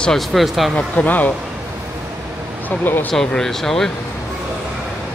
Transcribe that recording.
So it's the first time I've come out. Let's have a look what's over here, shall we?